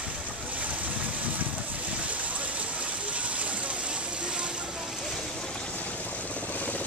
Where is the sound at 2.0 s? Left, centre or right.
Right.